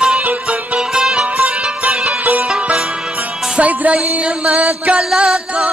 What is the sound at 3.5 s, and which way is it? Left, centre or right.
Music, right.